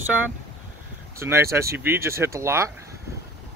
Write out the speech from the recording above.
Tucson. It's a nice SUV, just hit the lot.